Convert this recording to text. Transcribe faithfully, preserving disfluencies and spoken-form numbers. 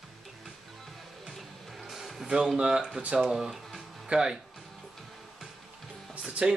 Vilna, Botello. Okay. That's the team.